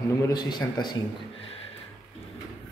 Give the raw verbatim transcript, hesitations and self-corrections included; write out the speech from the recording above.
Número seixanta-cinc.